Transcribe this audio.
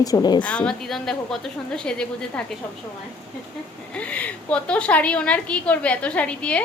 চলে এসেছি। আমার দিদন দেখো কত সুন্দর সেজে গুজে থাকে সব সময়। কত শাড়ি ওনার, কি করবে এত শাড়ি দিয়ে।